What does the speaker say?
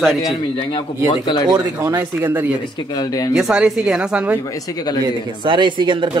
सारी चीज मिल जाएंगे आपको, बहुत कलर। और दिखाओ ना इसी के अंदर, ये इसके कलर डिजाइन, ये सारे इसी के है ना शान भाई? इसी के कलर ये देखिए सारे इसी के अंदर।